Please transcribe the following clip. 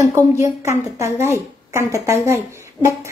សង្គមយើងកាន់តែទៅហើយ កាន់តែទៅហើយដាច់។